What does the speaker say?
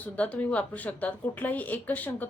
सुद्धा तुम्ही वापरू शकता. कुठलाही एकच शंख.